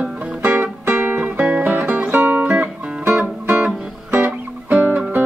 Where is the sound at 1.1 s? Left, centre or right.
Right.